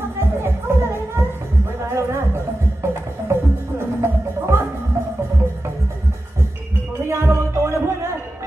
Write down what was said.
ทำอะไรเสด็จพ่อเลยนะ ไม่เป็นไรหรอกนะ เข้ามา สนธยาระวังตัวนะเพื่อนนะ